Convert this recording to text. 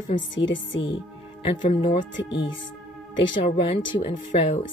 From sea to sea, and from north to east. They shall run to and fro,